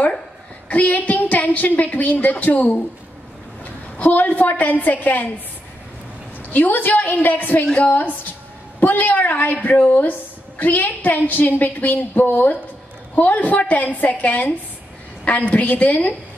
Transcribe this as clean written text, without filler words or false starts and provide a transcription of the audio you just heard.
Creating tension between the two. Hold for 10 seconds. Use your index fingers, pull your eyebrows, create tension between both. Hold for 10 seconds and breathe in.